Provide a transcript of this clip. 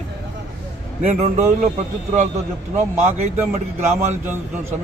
నేను 2 రోజుల్లో ప్రత్యుత్తరాలతో చెప్తున్నాం. మాకైతే మటుకు గ్రామాలకు చెందుతున్న.